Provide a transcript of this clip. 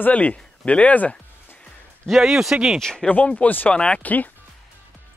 Ali, beleza? E aí o seguinte, eu vou me posicionar aqui.